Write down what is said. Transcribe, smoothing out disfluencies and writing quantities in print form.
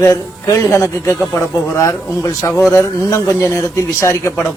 கேள்வி கணக்கு கேட்கப்பட போகிறார். உங்கள் சகோதரர் இன்னும் கொஞ்ச நேரத்தில் விசாரிக்கப்பட.